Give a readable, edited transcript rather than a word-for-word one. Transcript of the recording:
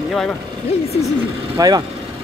Va, Iván. Sí. Va, Iván.